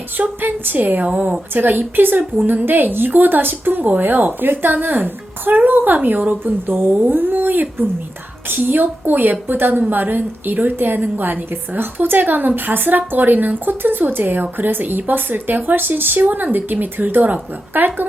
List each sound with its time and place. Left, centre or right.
0.2 s a woman's voice: right